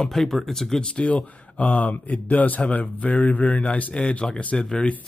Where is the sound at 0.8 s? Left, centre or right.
Left.